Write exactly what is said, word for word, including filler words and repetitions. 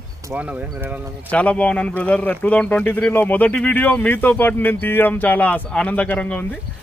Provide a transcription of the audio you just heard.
బాగున్నా భయ్యా, మీరు ఎలా ఉన్నారు? చాలా బాగున్నాను brother. Two thousand twenty త్రీలో మొదటి వీడియో మీతో పాటు నేను తీయడం చాలా ఆనందకరంగా ఉంది.